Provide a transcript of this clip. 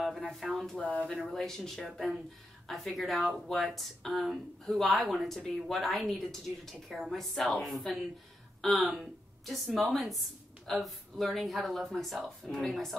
And I found love in a relationship, and I figured out who I wanted to be, what I needed to do to take care of myself, and just moments of learning how to love myself and putting myself.